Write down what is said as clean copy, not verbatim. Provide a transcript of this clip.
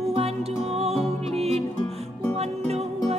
And only no one.